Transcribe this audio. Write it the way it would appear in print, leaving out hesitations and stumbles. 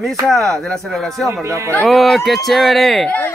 Misa de la celebración, ¿verdad? Oh, qué chévere.